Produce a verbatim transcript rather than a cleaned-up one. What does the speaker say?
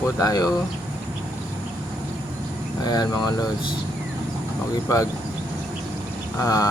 Po tayo. Ayan mga lods. Makipag ah,